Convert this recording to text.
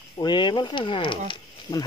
โอ้ย มันคือห่าง มัน